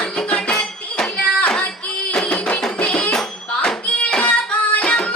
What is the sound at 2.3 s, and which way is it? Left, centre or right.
Music, left.